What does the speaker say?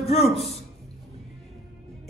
Groups.